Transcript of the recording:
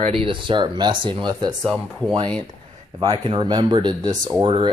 Ready to start messing with at some point. If I can remember to disorder